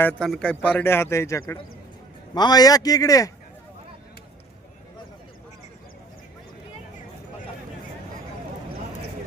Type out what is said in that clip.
आहेत आणि काही परड्या हात याच्याकडे. मामा, या की इकडे.